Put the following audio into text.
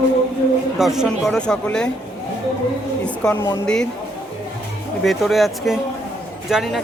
দর্শন করো সকলে ইস্কন মন্দির। ভেতরে আজকে জানি না।